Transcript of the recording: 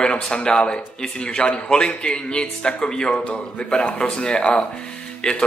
Jenom sandály, nic jiného, žádný holinky, nic takového, to vypadá hrozně a je to.